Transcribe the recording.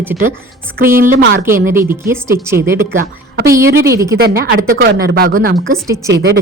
വെച്ചിട്ട് സ്ക്രീനിൽ മാർക്ക് ചെയ്യുന്ന രീതിക്ക് സ്റ്റിച്ച് ചെയ്തെടുക്കുക. അപ്പോൾ ഈ ഒരു രീതിക്ക് തന്നെ അടുത്ത കോർണർ ഭാഗം നമുക്ക് സ്റ്റിച്ച് ചെയ്തെടുക്കാം.